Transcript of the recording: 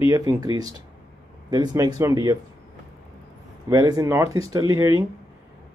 DF increased. There is maximum DF. Whereas in northeasterly heading,